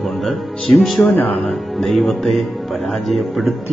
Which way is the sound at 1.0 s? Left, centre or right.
Left.